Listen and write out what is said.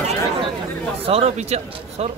सौरव पीछे, सौरव।